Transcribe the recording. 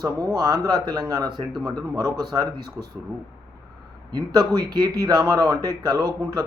కోసము ఆంధ్ర తెలంగాణ సెంటిమెంట్ను మరొకసారి తీసుకొస్తుర్రు. ఇంతకు ఈ కేటీ రామారావు అంటే కల్వకుంట్ల.